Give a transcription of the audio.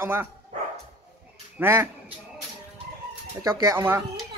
Mà. Nè. Nó cho kẹo mà.